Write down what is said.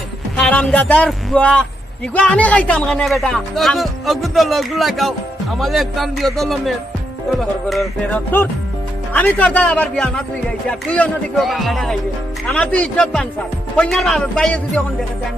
হারামজাদার ফুয়া, ইগু আমি খাইতাম কেনে বেটা? অগু দলো, অগু লাগাও। আমারে এক টান দিও, দলো মে। দলো। তোর ঘরর ফেরত, দূর। আমি তোর দায় আবার বিয়ার মাত লই আইছি, আর তুই অন্যদিকে বাঙ্গাটা খাইবে। আমার তুই ইজ্জত বানছা। কইনার বাইয়ে যদি এখন দেখে, আমি